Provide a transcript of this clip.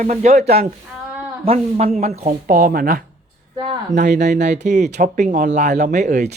มันเยอะจัง มันของปลอมอ่ะนะ จ้า ในที่ช้อปปิ้งออนไลน์เราไม่เอ่ย